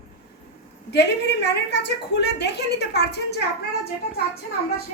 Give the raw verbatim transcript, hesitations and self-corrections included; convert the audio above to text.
Delivery ম্যানের কাছে খুলে দেখে নিতে পারছেন যে আপনারা যেটা চাচ্ছেন আমরা।